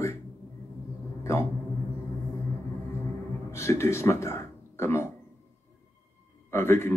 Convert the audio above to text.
Quand? C'était ce matin. Comment? Avec une